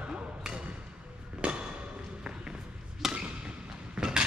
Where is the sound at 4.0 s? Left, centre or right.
Right.